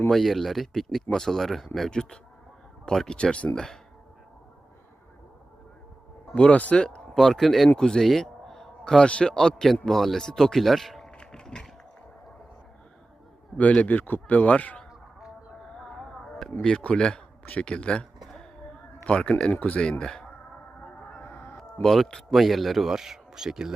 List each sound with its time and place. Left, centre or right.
0.1 s a man's voice: centre
6.3 s speech: left
7.2 s a man's voice: centre
11.2 s a sound: centre
13.6 s a man's voice: left
15.8 s chop: centre
16.6 s speech: centre
19.0 s speech: centre
21.2 s a sound: left
21.6 s speech: centre